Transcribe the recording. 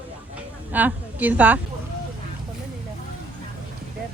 อ่ะ กินซะ